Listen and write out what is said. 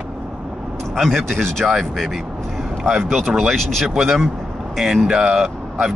I'm hip to his jive, baby. I've built a relationship with him, and I've